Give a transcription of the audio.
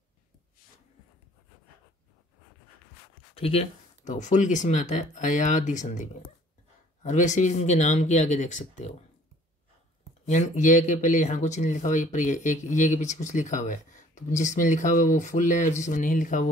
ठीक है, तो फुल किस में आता है? अयादि संधि में। और वैसे भी इनके नाम के आगे देख सकते हो, ये के पहले यहाँ कुछ नहीं लिखा हुआ है, पर ये एक ये के पीछे कुछ लिखा हुआ है, तो जिसमें लिखा हुआ है वो फुल है और जिसमें नहीं लिखा वो।